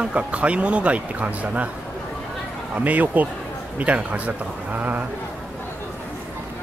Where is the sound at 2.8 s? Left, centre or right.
Right.